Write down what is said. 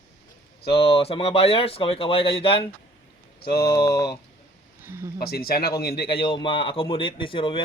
So, sa mga buyers, kaway-kaway kayo dyan. So, pasensya na kung hindi kayo ma-accommodate ni Sir Ruel.